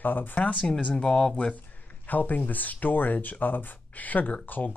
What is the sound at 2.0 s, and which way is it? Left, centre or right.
Speech, left.